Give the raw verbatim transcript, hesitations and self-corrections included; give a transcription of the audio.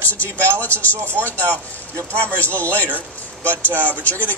Absentee ballots and so forth. Now, your primary is a little later, but, uh, but you're gonna